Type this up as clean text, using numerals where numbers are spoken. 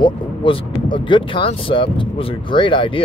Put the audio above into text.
Was a good concept, was a great idea.